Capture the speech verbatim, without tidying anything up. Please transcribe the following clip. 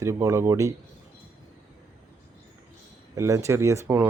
ഇത്തിരി മുളക് പൊടി, എല്ലാം ചെറിയ സ്പൂൺ.